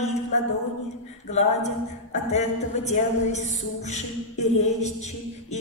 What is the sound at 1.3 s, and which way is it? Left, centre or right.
Music, centre.